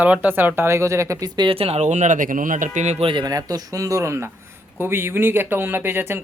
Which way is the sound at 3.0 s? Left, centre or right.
Right.